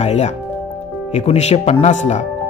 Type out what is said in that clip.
गाळल्या. 1950ला.